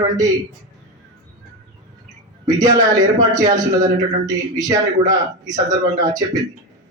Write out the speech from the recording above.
విద్యాలయాలు ఏర్పాటు చేయాల్సి ఉన్నదనేటటువంటి విషయాన్ని కూడా ఈ సందర్భంగా చెప్పింది.